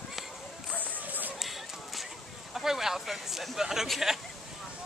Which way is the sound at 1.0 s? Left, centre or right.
Right.